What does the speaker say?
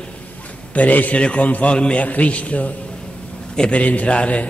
per essere conformi a Cristo e per entrare.